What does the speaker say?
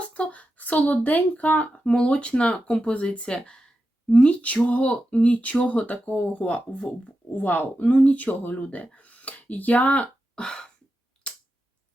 Просто солоденька молочна композиція. Нічого, нічого такого вау. Ну нічого, люди. Я.